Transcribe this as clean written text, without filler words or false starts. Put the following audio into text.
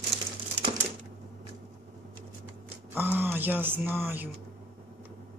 А, я знаю.